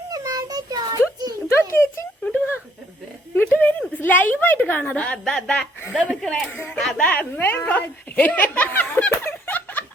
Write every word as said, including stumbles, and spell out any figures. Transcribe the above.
ഇതൊക്കെ ചേച്ചി, ഇങ്ങോട്ട് വാ, ഇങ്ങോട്ട് വരും. ലൈവായിട്ട് കാണാതാ. അതാ അതാ ഇതാ നിക്കണേ, അതാ അന്നേ.